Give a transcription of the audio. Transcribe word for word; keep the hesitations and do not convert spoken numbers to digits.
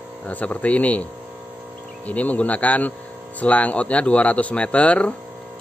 Seperti ini. Ini menggunakan selang outnya dua ratus meter.